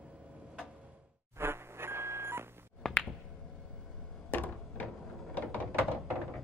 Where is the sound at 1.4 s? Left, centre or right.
Right.